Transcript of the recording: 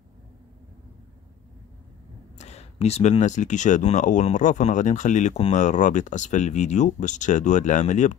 بالنسبة للناس اللي كيشاهدونا أول مرة، فأنا غادي نخلي لكم الرابط أسفل الفيديو باش تشاهدوا هذه العملية.